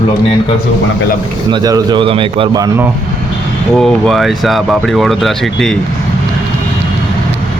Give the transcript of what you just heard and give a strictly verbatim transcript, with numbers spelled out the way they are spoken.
બ્લોગને and કરશું, પણ પહેલાં નજારો જોવો તમે એકવાર બહારનો. ઓ ભાઈ સાહેબ, આપણી વડોદરા સિટી.